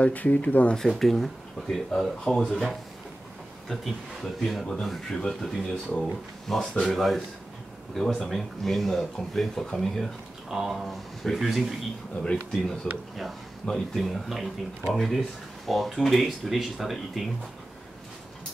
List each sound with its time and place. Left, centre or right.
0.0 s speech: left
0.7 s speech: centre
10.5 s speech: centre
12.2 s speech: centre
13.9 s speech: centre